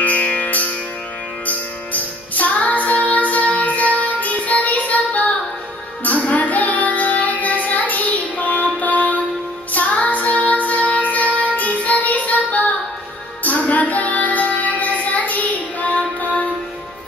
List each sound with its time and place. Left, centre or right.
0.0 s music: left
6.0 s child singing: left
9.7 s music: left
13.4 s child singing: left